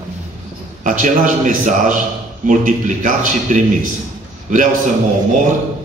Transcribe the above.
Același mesaj multiplicat și trimis. Vreau să mă omor.